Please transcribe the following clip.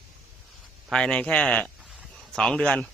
ภายในแค่2 เดือน